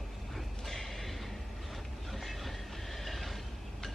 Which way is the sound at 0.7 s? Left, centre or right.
Centre.